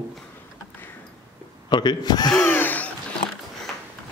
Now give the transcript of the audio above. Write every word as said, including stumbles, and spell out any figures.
Okay.